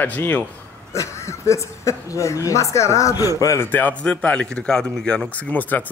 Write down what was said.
Mascarado. Mano, tem altos detalhes aqui no carro do Miguel. Não consegui mostrar tudo.